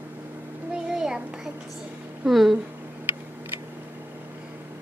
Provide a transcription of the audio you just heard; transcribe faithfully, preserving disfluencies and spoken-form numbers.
엄마 이거 양파지. 응.